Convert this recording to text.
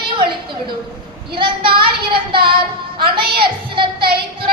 ஒழித்துவிடும். இறந்தார் இறந்தார் அணையர் சினத்தை.